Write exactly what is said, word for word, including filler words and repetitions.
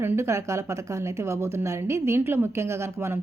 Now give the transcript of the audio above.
రెండు రకాల పథకాలను అయితే ఇవ్వబోతున్నారండి. దీంట్లో ముఖ్యంగా కనుక మనం.